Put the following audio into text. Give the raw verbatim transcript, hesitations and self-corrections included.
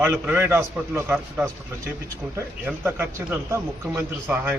వాళ్ళు ప్రైవేట్ హాస్పిటల్లో, కార్పొరేట్ హాస్పిటల్లో చేయించుకుంటే ఎంత ఖర్చు ఇదంతా ముఖ్యమంత్రి సహాయం.